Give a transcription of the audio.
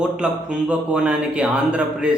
కోట్ల కుంభకోణానికి ఆంధ్రప్రదేశ్.